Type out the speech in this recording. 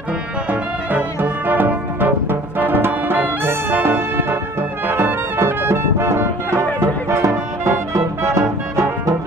(no speech)